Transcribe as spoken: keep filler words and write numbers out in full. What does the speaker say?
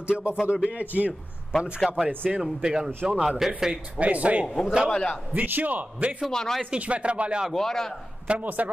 Manter o abafador bem retinho, para não ficar aparecendo, não pegar no chão, nada. Perfeito. é isso Vamos, vamos, aí. Vamos então, trabalhar. Vitinho, vem filmar nós que a gente vai trabalhar agora para mostrar pra